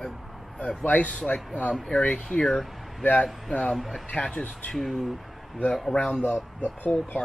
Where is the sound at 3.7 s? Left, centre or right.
Centre.